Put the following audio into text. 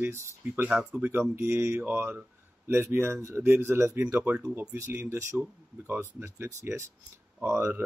People have to become gay or lesbians. There is a lesbian couple too, obviously, in this show, because Netflix, yes. और